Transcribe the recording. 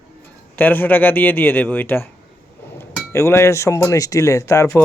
1300 টাকা দিয়ে দিয়ে দেবো এটা। এগুলো সম্পূর্ণ স্টিলের। তারপর।